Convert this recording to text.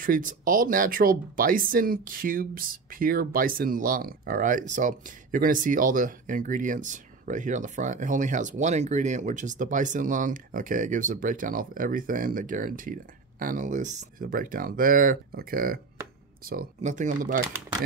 Treats all natural bison cubes, pure bison lung. All right, so you're going to see all the ingredients right here on the front. It only has one ingredient, which is the bison lung. Okay, it gives a breakdown of everything, the guaranteed analyst, the breakdown there. Okay, so nothing on the back.